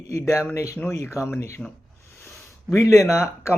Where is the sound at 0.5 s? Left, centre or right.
Left.